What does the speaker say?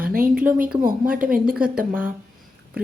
మన ఇంట్లో మీకు మొహమాటం ఎందుకు అత్తమ్మా?